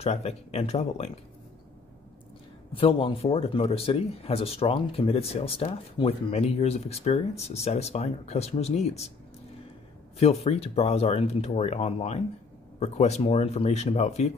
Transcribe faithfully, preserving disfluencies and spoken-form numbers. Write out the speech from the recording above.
Traffic, and TravelLink. Phil Long Ford of Motor City has a strong, committed sales staff with many years of experience satisfying our customers' needs. Feel free to browse our inventory online, request more information about vehicles,